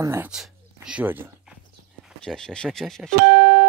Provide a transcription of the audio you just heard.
Еще один. Сейчас, сейчас, сейчас, сейчас, сейчас.